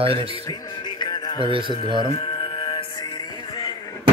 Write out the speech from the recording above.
Toilets ప్రవేశ ద్వారం.